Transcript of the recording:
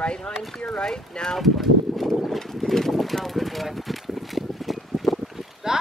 Right hind to your right. Now push. Now, good boy.